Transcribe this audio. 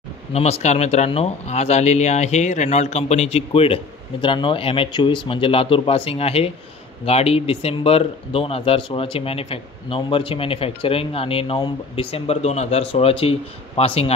नमस्कार मित्रांनो, आज आलेली आहे रेनॉल्ट कंपनीची क्विड. मित्रांनो, MH 24 म्हणजे लातूर पासिंग आहे. गाडी डिसेंबर 2016ची नोव्हेंबरची मॅन्युफॅक्चरिंग आणि डिसेंबर 2016ची पासिंग.